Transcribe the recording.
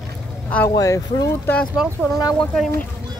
Agua de frutas. Vamos por un agua, Karime.